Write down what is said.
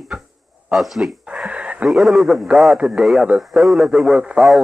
Asleep. The enemies of God today are the same as they were thousands.